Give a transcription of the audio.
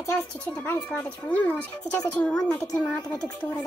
Хотелось чуть-чуть добавить складочку, немножко. Сейчас очень модно такие матовые текстуры.